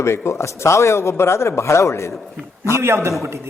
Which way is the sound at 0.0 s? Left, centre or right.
Left.